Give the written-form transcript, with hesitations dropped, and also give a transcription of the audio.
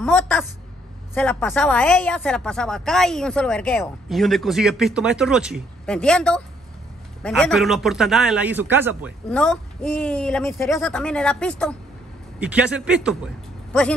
Motas, se la pasaba a ella, se la pasaba acá y un solo vergueo. ¿Y dónde consigue pisto, maestro Rochi? Vendiendo. Vendiendo. Ah, pero no aporta nada en su casa, pues. No, y la misteriosa también le da pisto. ¿Y qué hace el pisto, pues? Pues.